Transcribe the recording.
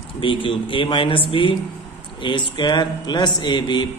B cube, a minus b, a square plus a b।